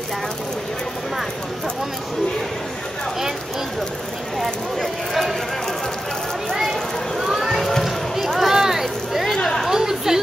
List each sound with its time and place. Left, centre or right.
4.4 s speech: centre
6.5 s a sound: centre
9.4 s chatter: centre
9.7 s chatter: centre